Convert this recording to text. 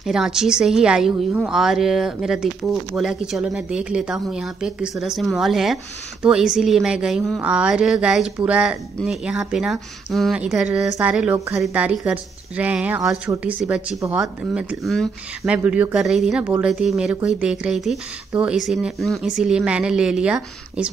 रांची से ही आई हुई हूँ और मेरा दीपू बोला कि चलो मैं देख लेता हूँ यहाँ पे किस तरह से मॉल है, तो इसीलिए मैं गई हूँ। और गाइज पूरा यहाँ पे ना इधर सारे लोग खरीदारी कर रहे हैं और छोटी सी बच्ची बहुत, मैं वीडियो कर रही थी ना, बोल रही थी, मेरे को ही देख रही थी, तो इसीलिए मैंने ले लिया। इस।